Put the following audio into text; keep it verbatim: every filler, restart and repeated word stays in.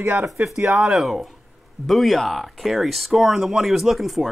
Got a fifty auto. Booyah. Kerry scoring the one he was looking for.